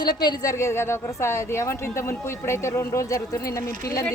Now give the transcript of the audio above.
పెళ్లి జరిగేది కదా ఒకసారి, అది ఏమంటారు ఇంత మునుపు, ఇప్పుడైతే 2 రోజులు జరుగుతుంది. నిన్న మేము పిల్లల్ని.